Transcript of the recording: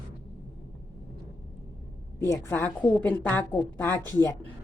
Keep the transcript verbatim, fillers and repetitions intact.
เปียกสาคูเป็นตากบตาเขียด